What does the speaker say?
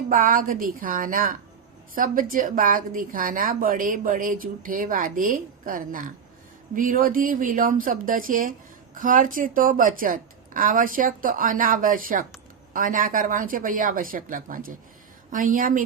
બાગ દિખાના, સબ્જ બાગ દિખાના, બડે બડે જૂઠે વાદે કરના. વિરોધી વિલોમ શબ્દ છે. ખર્ચ તો બચત, આવશ્યક તો અનાવશ્યક. અના કરવાનું છે, પછી આવશ્યક લખવાનું છે અહીંયા.